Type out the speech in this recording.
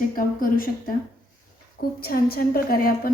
Checkout करू शकता. खूप छान छान प्रकारे आपण.